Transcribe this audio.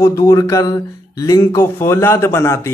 को दूर कर लिंग को फौलाद बनाती।